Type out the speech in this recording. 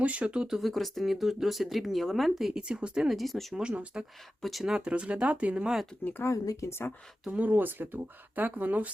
Що тут використані досить дрібні елементи, і ці хустини дійсно, що можна ось так починати розглядати, і немає тут ні краю, ні кінця тому розгляду. Так, воно.